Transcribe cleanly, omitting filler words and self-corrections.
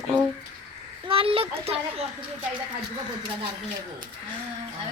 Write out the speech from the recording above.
നല്ല.